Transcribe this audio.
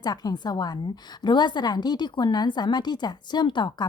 จักรแห่งสวรรค์ หรือว่าสถานที่ที่คุณนั้นสามารถที่จะเชื่อมต่อกับ